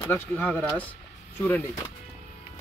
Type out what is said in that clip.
ఘాగరాస్ చూడండి.